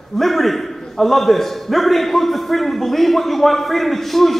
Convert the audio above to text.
Liberty. I love this. Liberty includes the freedom to believe what you want, freedom to choose.